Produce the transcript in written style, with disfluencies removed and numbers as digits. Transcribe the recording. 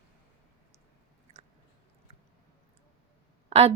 আর।